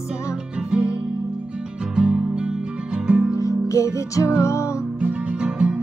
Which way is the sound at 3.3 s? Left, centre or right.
Left.